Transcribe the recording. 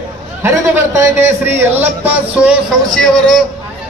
ಹರಿದು ಬರ್ತಾ ಇದೆ. ಶ್ರೀ ಯಲ್ಲಪ್ಪ ಸಂಶಿಯವರು.